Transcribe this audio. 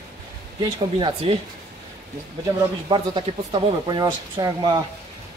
5 kombinacji. Będziemy robić bardzo takie podstawowe, ponieważ Przemek ma